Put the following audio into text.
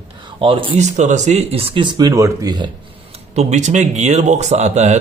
और इस तरह से इसकी स्पीड बढ़ती है। तो बीच में गियर बॉक्स आता है।